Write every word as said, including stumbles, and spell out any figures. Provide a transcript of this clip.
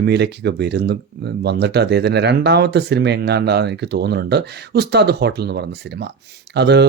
സിനിമയിലേക്കൊക്കെ വരുന്നു വന്നിട്ട് അദ്ദേഹത്തിന്റെ രണ്ടാമത്തെ സിനിമ എങ്ങാണ്ടാണെന്ന് എനിക്ക് തോന്നുന്നുണ്ട്, ഉസ്താദ് ഹോട്ടൽ എന്ന് പറയുന്ന സിനിമ. അത്.